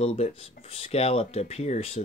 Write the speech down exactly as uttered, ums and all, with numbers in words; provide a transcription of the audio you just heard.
little bit scalloped up here so